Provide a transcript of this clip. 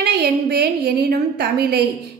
என்பேன் எனினும் தமிழை.